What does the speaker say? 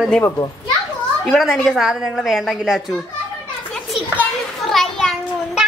നീ പൊക്കോ. ഇവിടെ നിന്ന് എനിക്ക് സാധനങ്ങൾ വേണ്ടെങ്കിൽ അച്ചു ചിക്കൻ ഫ്രൈ ആണ്.